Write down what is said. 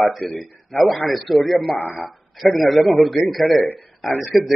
Tidhi, "Naa waxaan istoorya ma aha, ragna lama horgeyn karee, aan iska.